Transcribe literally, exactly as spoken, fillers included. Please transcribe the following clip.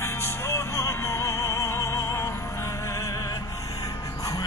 Sono amore.